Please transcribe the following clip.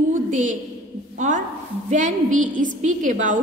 They, or when we speak about.